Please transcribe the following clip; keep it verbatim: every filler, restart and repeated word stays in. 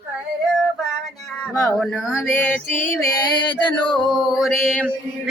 કર્યો ભાવના. વહુન વેચી વેજનો રે.